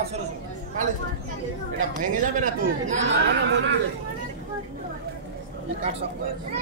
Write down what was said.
এটা ভেঙে যাবে না তো? কাঠ শক্ত আছে।